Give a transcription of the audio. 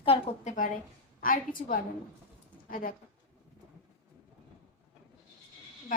করতে পারে, আর কিছু পারে না। আর দেখো।